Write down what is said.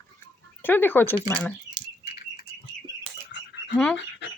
Що ти хочеш з мене? Га?